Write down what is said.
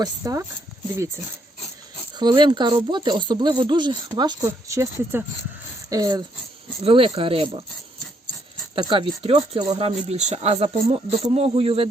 Ось так, дивіться, хвилинка роботи, особливо дуже важко чиститься велика риба. Така від 3 кг і більше. А за допомогою